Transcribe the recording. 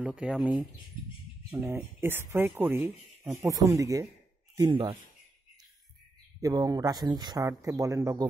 আমি মানে স্প্রে করি প্রথম দিকে 3 বার, এবং রাসায়নিক সার বলেন বা।